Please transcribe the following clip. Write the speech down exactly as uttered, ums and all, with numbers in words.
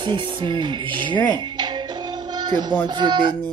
sis jen. Ke Bondye beni.